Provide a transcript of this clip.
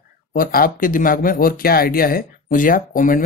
और आपके दिमाग में और क्या आइडिया है मुझे आप कमेंट में।